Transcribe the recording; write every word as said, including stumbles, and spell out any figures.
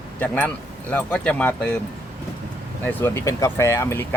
จากนั้นเราก็จะมาเติม ในส่วนที่เป็นกาแฟอเมริกา